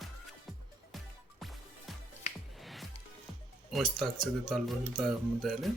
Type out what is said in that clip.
Ось так ця деталь виглядає в моделі.